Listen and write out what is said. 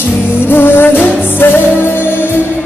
She didn't say.